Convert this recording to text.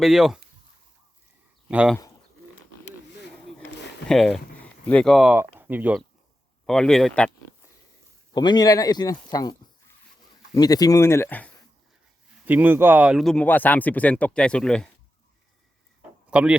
ไปเดียว เออ เออเลื่อยก็มีประโยชน์ เพราะว่าเลื่อยเราตัด ผมไม่มีอะไรนะ FC นะช่าง มีแต่ฝีมือนี่แหละ ฝีมือก็ลุงตุ้มบอกว่า30%ตกใจสุดเลย ความละเอียด